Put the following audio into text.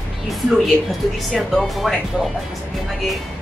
Influye, no estoy diciendo, ojo con esto, para que se entienda que